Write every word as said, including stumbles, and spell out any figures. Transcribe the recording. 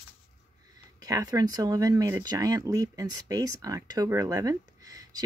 Kathryn Sullivan made a giant leap in space on October eleventh. She